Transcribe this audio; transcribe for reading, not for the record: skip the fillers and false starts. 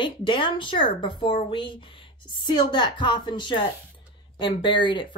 Make damn sure before we sealed that coffin shut and buried it.